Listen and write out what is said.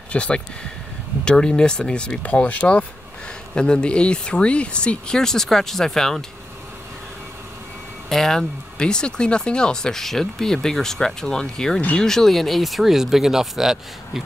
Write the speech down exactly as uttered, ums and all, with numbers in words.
Just like dirtiness that needs to be polished off. And then the A three, see, here's the scratches I found. And basically nothing else. There should be a bigger scratch along here, and usually an A three is big enough that you